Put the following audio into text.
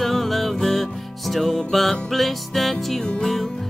All of the store-bought bliss that you will.